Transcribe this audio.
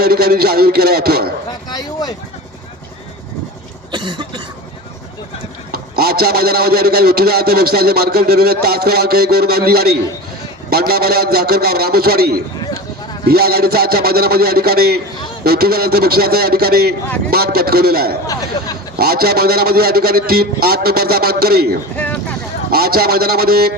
या ठिकाणी जाहीर केला जातोय. आजच्या मैदानामध्ये या ठिकाणी उत्तेजनार्थ बक्षिसाचे मानकरी ठरलेले तास क्रमांक 1 वरून आलेली गाडी बंडा बल्यान जाकरगाव रामोशीवाडी या गाडीचा आजच्या मैदानामध्ये या ठिकाणी उत्तेजनार्थ बक्षिसाचा या ठिकाणी मान पटकवलेला आहे. आजच्या मैदानामध्ये या ठिकाणी 3-8 नंबरचा मानकरी आजच्या मैदानामध्ये.